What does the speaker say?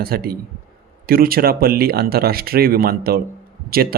साठी तिरुचिरापल्ली आंतरराष्ट्रीय विमानतळ, जे.